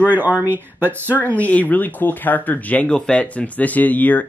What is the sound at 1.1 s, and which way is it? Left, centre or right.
Speech, centre.